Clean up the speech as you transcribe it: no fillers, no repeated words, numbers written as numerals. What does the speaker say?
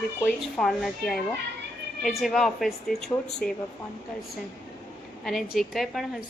કોઈ જ ફોન નથી આવ્યો. એ જેવા ઓફિસથી છૂટશે એવા ફોન કરશે અને જે કંઈ પણ હશે.